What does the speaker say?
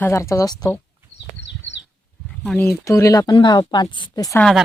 हजारचाच असतो आणि तुरीला पण भाव 5 ते 6 हजार.